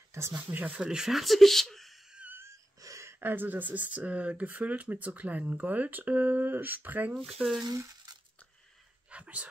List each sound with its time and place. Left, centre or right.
0.1 s speech: right
0.5 s speech: right
0.8 s speech: centre
1.1 s speech: centre
2.4 s wheeze: right
3.2 s speech: right
7.2 s speech: centre
9.1 s speech: right